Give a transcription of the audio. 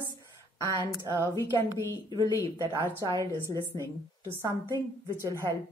And we can be relieved that our child is listening to something which will help.